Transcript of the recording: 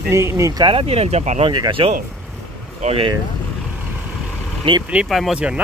Ni cara tiene el chaparrón que cayó. Oye. Ni para emocionar.